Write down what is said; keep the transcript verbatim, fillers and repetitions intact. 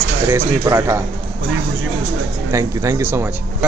Reshmi paratha. Paneer bhurji भी उसका। Thank you, thank you so much.